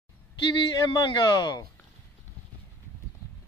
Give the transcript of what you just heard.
Kiwi en mango.